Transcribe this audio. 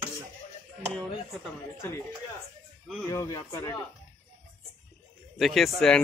Mayonnaise खत्म हो गया। चलिए ये हो गया आपका रेडी। देखिए सैंड।